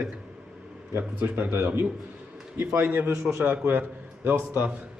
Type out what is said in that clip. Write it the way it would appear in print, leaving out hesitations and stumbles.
Jak tu coś będę robił. I fajnie wyszło, że akurat rozstaw.